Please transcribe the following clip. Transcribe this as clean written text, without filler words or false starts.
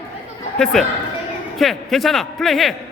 패스. 괜찮아. 플레이해.